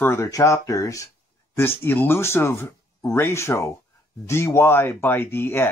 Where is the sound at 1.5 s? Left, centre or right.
Left.